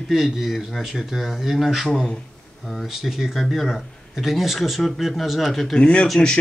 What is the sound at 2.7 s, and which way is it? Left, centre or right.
Speech, centre.